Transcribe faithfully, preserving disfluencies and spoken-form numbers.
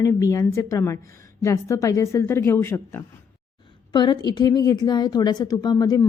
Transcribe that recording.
आणि बियांचे प्रमाण जास्त पाहिजे असेल तर घेऊ शकता. परत इथे मी घेतलं आहे थोड्याशा तुपामध्ये.